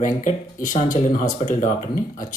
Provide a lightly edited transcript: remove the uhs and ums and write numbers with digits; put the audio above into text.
Venkat, Ishan children hospital డాక్టర్ని.